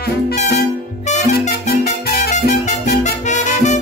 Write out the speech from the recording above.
(no speech)